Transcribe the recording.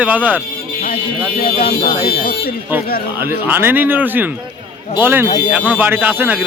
বাজার? ও, আনেনি রসুন? বলেন কি, এখনো বাড়িতে আছে নাকি?